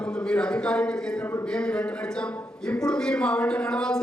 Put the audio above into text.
ముందు మీరు అధికారికంగా చేసినప్పుడు మేము మీ వెంట నడిచాం. ఇప్పుడు మీరు మా వెంట నడవాల్సి.